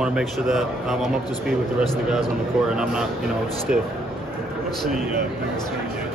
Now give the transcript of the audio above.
Want to make sure that I'm up to speed with the rest of the guys on the court and I'm not, stiff. What's the biggest thing you